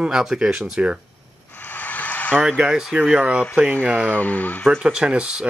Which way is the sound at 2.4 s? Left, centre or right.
Right.